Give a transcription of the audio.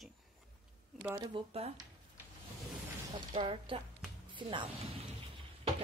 Agora eu vou pra porta final.